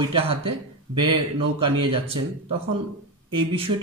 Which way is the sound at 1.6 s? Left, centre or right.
Centre.